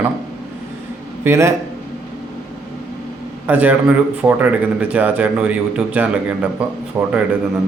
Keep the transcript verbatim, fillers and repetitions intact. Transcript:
പിന്നെ ആ ചേട്ടനൊരു ഫോട്ടോ എടുക്കുന്നുണ്ട്. ആ ചേട്ടന് ഒരു യൂട്യൂബ് ചാനലൊക്കെ ഉണ്ട്. അപ്പോൾ ഫോട്ടോ എടുക്കുന്നുണ്ട്.